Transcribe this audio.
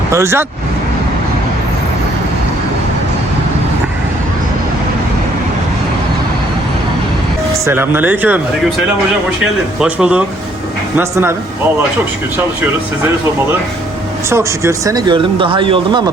Özcan. Selamünaleyküm. Aleykümselam hocam, hoş geldin. Hoş bulduk. Nasılsın abi? Vallahi çok şükür çalışıyoruz. Sizleri sormalı. Çok şükür seni gördüm daha iyi oldum ama.